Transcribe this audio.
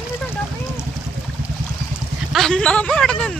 അമ്മാമ്മ അവിടെ നിന്ന്.